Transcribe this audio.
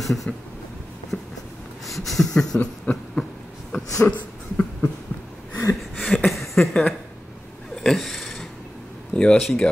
Yo, she got